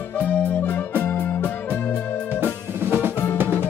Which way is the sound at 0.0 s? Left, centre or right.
Left.